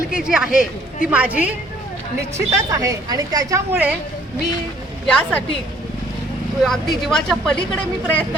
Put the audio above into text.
जी आहे ती माझी निश्चितच आहे आणि त्याच्यामुळे मी यासाठी अगदी जीवाच्या पलीकडे मी प्रयत्न.